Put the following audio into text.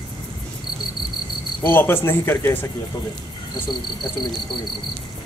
वो वापस नहीं करके ऐसा किया, Toge. Eso me Toge.